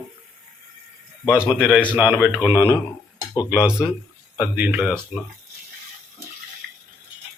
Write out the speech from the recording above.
Basmati rice నానబెట్టుకున్నాను ఒక glass, అది దీంట్లో వేస్తున్నా.